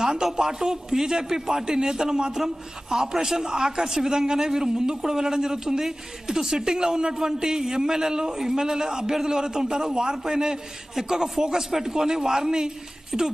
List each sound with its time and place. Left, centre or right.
0.0 s a woman's voice: centre